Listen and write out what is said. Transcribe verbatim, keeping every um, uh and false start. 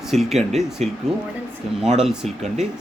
Silk అండి, silk model silk అండి.